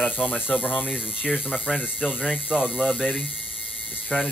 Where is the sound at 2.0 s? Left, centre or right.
Left.